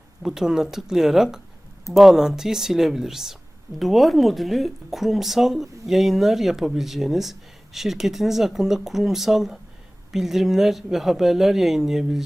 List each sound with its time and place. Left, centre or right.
0.2 s speech: centre